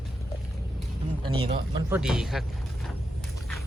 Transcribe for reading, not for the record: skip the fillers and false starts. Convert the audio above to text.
อันนี้เนาะมันพอดีครับ